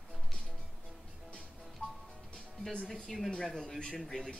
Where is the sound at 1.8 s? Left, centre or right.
Left.